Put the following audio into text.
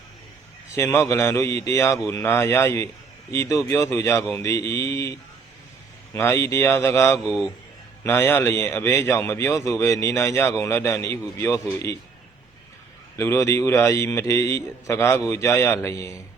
ရှင်မောဂ္ဂလန်တို့၏တရားကိုနာရ၍ ဤသို့ပြောဆိုကြကုန်သေး၏။ ငါ၏တရားစကားကိုနာရလျှင် အဘယ်ကြောင့်မပြောဆိုဘဲနေနိုင်ကြကုန်လတ္တံ့နည်းဟုပြောဆို၏။ လူတို့သည် ဥဒါယီမထေရ်၏စကားကိုကြားရလျှင်